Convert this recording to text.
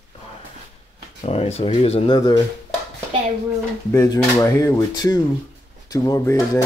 All right, so here's another bedroom right here with two more beds.